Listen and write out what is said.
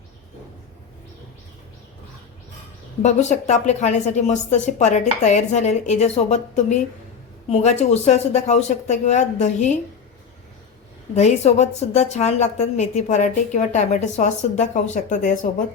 बघू शकता, आपले खाण्यासाठी मस्त असे पराठे तयार झालेले. याच्यासोबत तुम्ही मुगाची उसळसुद्धा खाऊ शकता किंवा दहीसोबतसुद्धा छान लागतात मेथी पराठे किंवा टॅमॅटो सॉससुद्धा खाऊ शकता त्यासोबत.